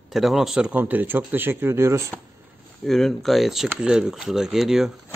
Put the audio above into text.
Telefonaksesuarı.com.tr'ye çok teşekkür ediyoruz. Ürün gayet şık, güzel bir kutuda geliyor.